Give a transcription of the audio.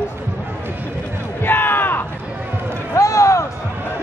Ja!